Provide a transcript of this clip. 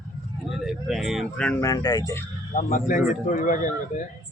ಇಲ್ಲ, ಇಂಪ್ರೂವ್ಮೆಂಟ್ ಐತೆ. ನಮ್ಮ ಮೊದ್ಲು ಹೆಂಗಿತ್ತು, ಇವಾಗ ಹೆಂಗಿದೆ?